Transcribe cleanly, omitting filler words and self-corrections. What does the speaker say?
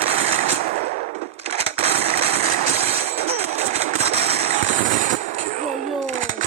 Yo.